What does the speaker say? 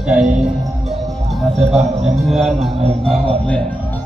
ໃຈ ມາແຕ່ບ້ານແຕ່ເຮືອນ ມາຮອດແລ້ວ.